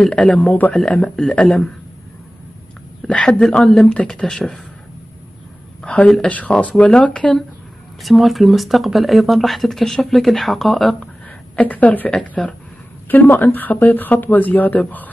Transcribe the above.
الألم، موضع الألم. لحد الآن لم تكتشف هاي الأشخاص، ولكن احتمال في المستقبل أيضا راح تتكشف لك الحقائق أكثر في أكثر. كل ما أنت خطيت خطوة زيادة.